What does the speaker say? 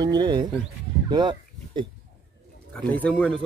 Manyire. Kata ise mwene.